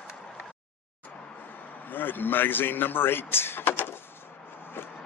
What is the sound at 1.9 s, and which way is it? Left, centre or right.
Speech, left.